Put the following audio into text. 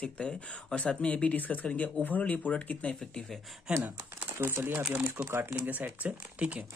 सकता है। और साथ में ये भी डिस्कस करेंगे ओवरऑल ये प्रोडक्ट कितना इफेक्टिव है, है ना। तो चलिए अभी हम इसको काट लेंगे साइड से, ठीक है।